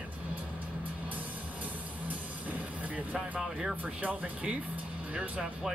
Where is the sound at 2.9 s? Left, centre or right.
Right.